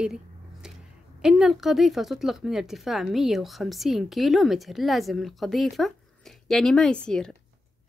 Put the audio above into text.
إن القذيفة تطلق من ارتفاع 150 كيلو متر. لازم القذيفة يعني ما يصير.